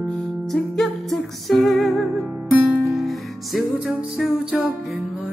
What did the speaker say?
直一直笑，笑着笑着，原來。